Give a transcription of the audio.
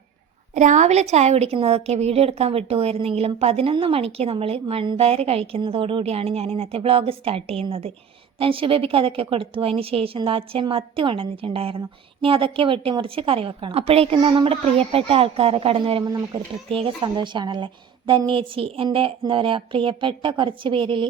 രാവിലെ ചായ കുടിക്കുന്നതൊക്കെ വീഡിയോ എടുക്കാൻ വിട്ടുപോയിരുന്നെങ്കിലും 11 മണിക്ക് നമ്മൾ മൺപയർ കഴിക്കുന്നതോടുകൂടിയാണ് ഞാൻ ഇന്നത്തെ വ്ളോഗ് സ്റ്റാർട്ട് ചെയ്യുന്നത്. ധനുഷ് ബേബിക്ക് അതൊക്കെ കൊടുത്തു. അതിന് ശേഷം അച്ഛൻ മത്തി കൊണ്ടുവന്നിട്ടുണ്ടായിരുന്നു. ഇനി അതൊക്കെ വെട്ടിമുറിച്ച് കറി വെക്കണം. അപ്പോഴേക്കും നമ്മുടെ പ്രിയപ്പെട്ട ആൾക്കാർ കടന്നു വരുമ്പോൾ നമുക്കൊരു പ്രത്യേക സന്തോഷമാണല്ലേ. ധന്യേച്ചി എന്റെ എന്താ പറയുക പ്രിയപ്പെട്ട കുറച്ച് പേരിൽ.